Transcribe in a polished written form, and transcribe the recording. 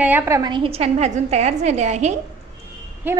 याप्रमाणे हे छान भाजून तयार झाले आहे. हे.